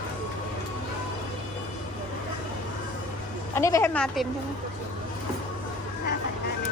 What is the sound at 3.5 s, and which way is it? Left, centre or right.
Speech, centre.